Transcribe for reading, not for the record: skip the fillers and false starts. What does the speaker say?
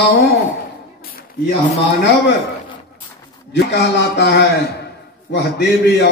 यह मानव जो कहलाता है वह देवी।